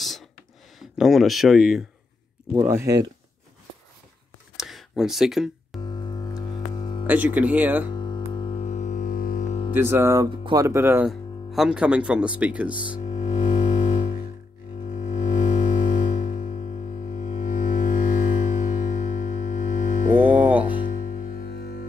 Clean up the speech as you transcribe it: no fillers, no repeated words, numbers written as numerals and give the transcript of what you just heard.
And I want to show you what I had. 1 second. As you can hear, there's quite a bit of hum coming from the speakers. Oh.